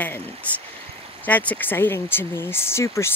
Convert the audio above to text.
And that's exciting to me. Super,